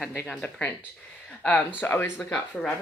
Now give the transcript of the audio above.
Depending on the print. So always look out for